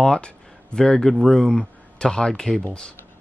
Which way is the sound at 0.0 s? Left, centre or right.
Centre.